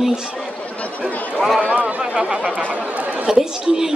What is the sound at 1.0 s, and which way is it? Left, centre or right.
Speech, centre.